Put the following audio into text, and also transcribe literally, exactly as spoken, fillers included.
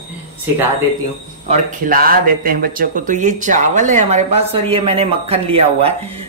सिखा देती हूँ और खिला देते हैं बच्चों को। तो ये चावल है हमारे पास और ये मैंने मक्खन लिया हुआ है।